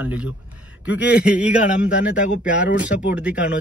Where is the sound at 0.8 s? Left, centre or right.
Left.